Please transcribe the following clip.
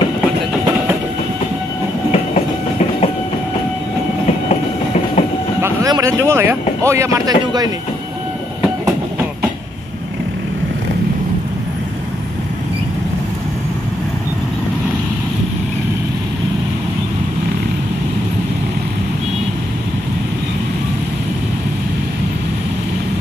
Marjan juga. Belakangnya Marjan juga nggak ya? Oh iya, Marjan juga ini. Oh.